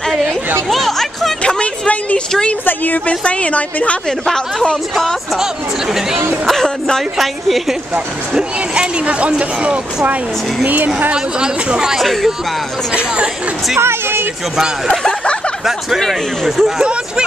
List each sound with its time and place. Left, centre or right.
0.7 s chatter: centre
1.4 s a sound: left
2.6 s a sound: left
3.1 s a woman's voice: left
7.2 s a woman's voice: centre
9.0 s speech: right
11.3 s speech: centre
12.0 s a woman's voice: centre
13.7 s speech: right
16.4 s a woman's voice: centre